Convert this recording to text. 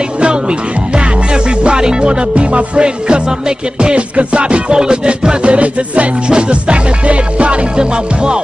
Know me. Not everybody wanna be my friend, 'cause I'm making ends, 'cause I be bolder than presidents and setting trends, a stack of dead bodies in my vault.